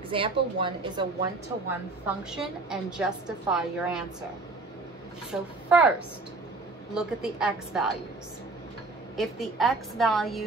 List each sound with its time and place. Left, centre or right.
0.1 s a woman's voice: centre
2.0 s a woman's voice: centre
5.3 s a woman's voice: centre
9.1 s a woman's voice: centre